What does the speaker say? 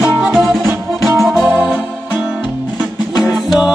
Y es